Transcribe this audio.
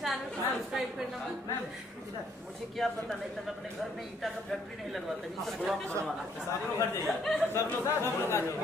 Channel को subscribe करना मत। मुझे क्या पता, नहीं तो मैं अपने घर में ईटा का फैक्ट्री नहीं लगवाता, नहीं तो ब्लॉक बनवाता। सब लोग हट जाइए, सब लोग आ जाओ।